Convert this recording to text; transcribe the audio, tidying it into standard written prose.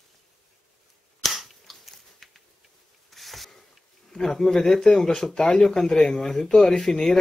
Allora, come vedete è un grosso taglio che andremo innanzitutto a rifinire.